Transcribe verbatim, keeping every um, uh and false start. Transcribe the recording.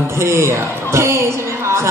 เท่อะแบบ เท่ใช่ไหมคะ